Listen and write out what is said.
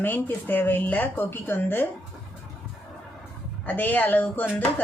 Main fees தேவையில்லை. கொக்கிக்கு வந்து அதே அளவுக்கு வந்து.